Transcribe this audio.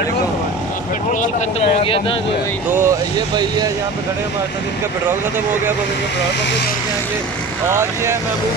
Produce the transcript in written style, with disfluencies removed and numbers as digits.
Petrol खत्म हो गया था तो ये भाई है यहाँ पे खड़े हमारे साथ, इनका पेट्रोल खत्म हो गया, अब इनका पेट्रोल पंप पे छोड़ के आएंगे। और ये है महबूब।